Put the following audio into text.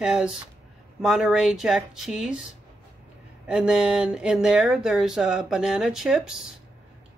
Has Monterey Jack cheese. And then in there, there's banana chips.